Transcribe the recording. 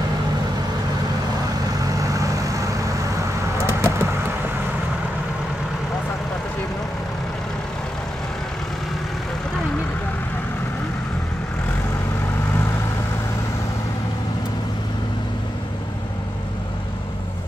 (no speech)